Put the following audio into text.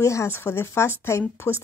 Has for the first time posted.